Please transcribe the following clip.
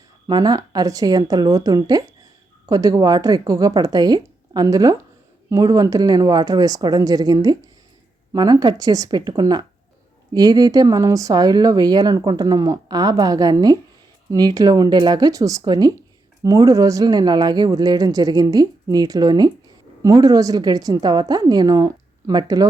మన అరచేయంత లోతు ఉంటే కొద్దిగా వాటర్ ఎక్కువగా పడతాయి. అందులో 3 వంతులు నేను వాటర్ వేసుకోవడం జరిగింది. మనం కట్ చేసి పెట్టుకున్న ఏదైతే మనం సాయిల్లో వేయాలనుకుంటున్నామో ఆ భాగాన్ని నీటిలో ఉండేలాగా చూసుకొని 3 రోజులు నేను అలాగే వదిలేయడం జరిగింది నీటిలోని. 3 రోజులు గడిచిన తర్వాత నేను మట్టిలో.